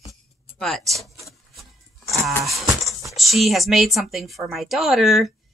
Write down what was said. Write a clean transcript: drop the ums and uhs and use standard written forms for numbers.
But she has made something for my daughter.